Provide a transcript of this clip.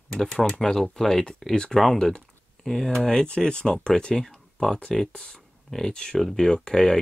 The front metal plate is grounded. Yeah, it's not pretty, but it should be okay, I